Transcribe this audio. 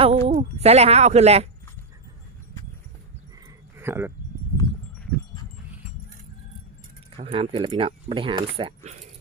เอา ใส่เลยฮะ เอาขึ้นเลย เอาละ เขาหามขึ้นแล้วพี่น้อง บ่ได้หามซะ